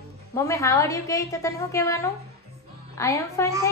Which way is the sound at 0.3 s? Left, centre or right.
Centre.